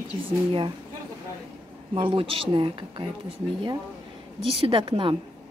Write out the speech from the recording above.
Змея. Молочная какая-то змея. Иди сюда к нам.